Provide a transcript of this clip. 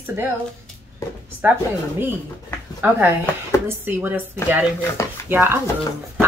To death. Stop playing with me. Okay, let's see what else we got in here. Yeah, I love.